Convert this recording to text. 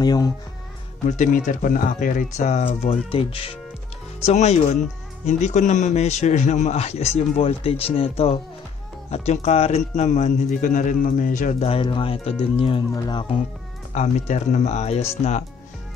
Yung multimeter ko na accurate sa voltage. So ngayon, hindi ko na ma-measure ng maayos yung voltage nito. At yung current naman, hindi ko na rin ma-measure dahil nga ito din yun. Wala akong ammeter na maayos na.